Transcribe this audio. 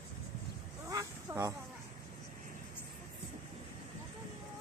好。